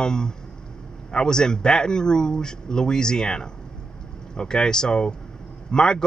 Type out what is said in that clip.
I was in Baton Rouge, Louisiana. Okay, so my